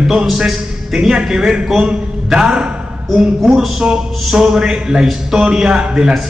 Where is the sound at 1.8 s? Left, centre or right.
Right.